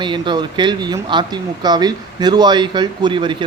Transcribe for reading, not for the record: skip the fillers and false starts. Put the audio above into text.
என்ற ஒரு கேள்வியும் அதிமுகவில் நிர்வாகிகள் கூறி வருகிறார்கள்.